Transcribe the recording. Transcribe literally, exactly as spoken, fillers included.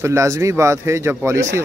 तो लाजमी बात है, जब पॉलिसी।